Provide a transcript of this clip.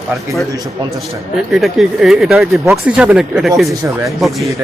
পার KG 250 টাকা। এটা কি বক্স হিসাবে নাকি এটা কেজি? বক্স হিসাবে 1 কেজি এটা।